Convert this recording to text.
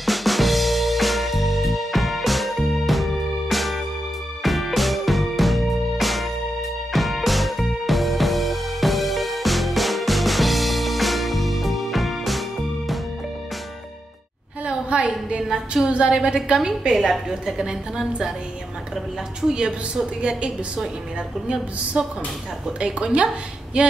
Hello, hi፣ እንዴት ናችሁ? ዛሬ በድጋሚ በሌላ ቪዲዮ ተገናኝተናል። ዛሬ የማቀርብላችሁ የብዙ ሰው ጥያቄ፣ ብዙ ሰው ኢሜል አድርጎልኛል፣ ብዙ ሰው comment አድርጎ ጠይቆኛል።